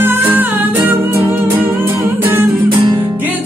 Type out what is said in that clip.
Elimden.